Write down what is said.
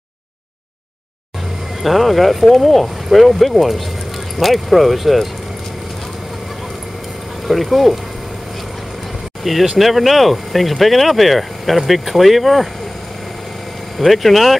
Now I got four more. Real big ones. Knife Pro, it says. Pretty cool. You just never know. Things are picking up here. Got a big cleaver. Victorinox.